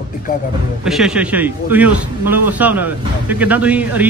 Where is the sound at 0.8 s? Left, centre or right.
Centre.